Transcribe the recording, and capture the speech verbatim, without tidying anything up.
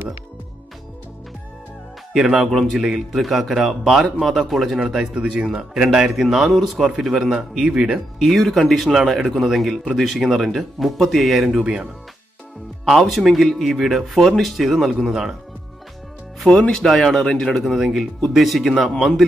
എറണാകുളം ജില്ലയിൽ തൃക്കാക്കര ഭാരത് മാതാ കോളേജിനടുത്തായി സ്ഥിതി ചെയ്യുന്ന രണ്ടായിരത്തി നാനൂറ് സ്ക്വയർ ഫീറ്റ് വരുന്ന ഈ വീട് ഈ ഒരു കണ്ടീഷനിലാണ് എടുക്കുന്നതെങ്കിൽ പ്രതീക്ഷിക്കുന്ന റെന്റ് മുപ്പത്തി അയ്യായിരം രൂപയാണ്. ആവശ്യമെങ്കിൽ ഈ വീട് ഫർണിഷ് ചെയ്ത് നൽകുന്നതാണ്. ഫർണിഷ്ഡായാണ് റെന്റിനെടുക്കുന്നതെങ്കിൽ ഉദ്ദേശിക്കുന്ന മന്ത്ലി.